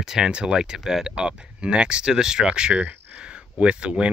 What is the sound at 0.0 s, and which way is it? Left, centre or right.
Speech, centre.